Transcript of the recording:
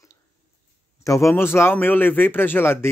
Então vamos lá, o meu levei para a geladeira.